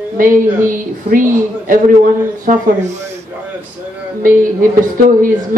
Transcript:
May He free everyone suffering. May He bestow His